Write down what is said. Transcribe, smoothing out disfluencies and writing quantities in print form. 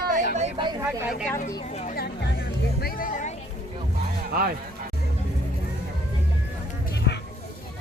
Thôi.